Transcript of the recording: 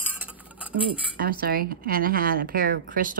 Ooh, I'm sorry. And I had a pair of crystal.